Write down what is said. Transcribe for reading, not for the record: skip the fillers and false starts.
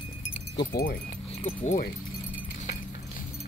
Good boy. Good boy.